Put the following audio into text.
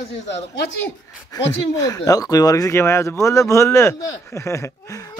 Sezadi. Qoching. Qoching bo'ldi. Yo'q, qo'yib yuborgisi kelmayapti. Bo'ldi, bo'ldi.